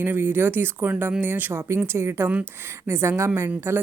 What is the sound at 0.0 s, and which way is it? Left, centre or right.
Speech, right.